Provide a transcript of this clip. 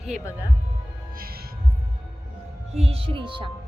हे बघा, ही श्रीषा.